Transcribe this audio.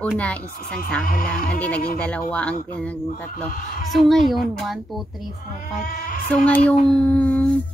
Una is isang sako lang, and then naging dalawa, ang naging tatlo. So ngayon, 1, 2, 3, 4, 5. So ngayong